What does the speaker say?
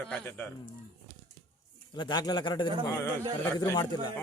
ಖಾತೆದಾರ. ಎಲ್ಲ ದಾಖಲೆ ಎಲ್ಲ ಕರೆಕ್ಟ್ ಇದ್ರೆ, ಕರೆಕ್ಟ್ ಇದ್ರು ಮಾಡ್ತಿಲ್ಲ.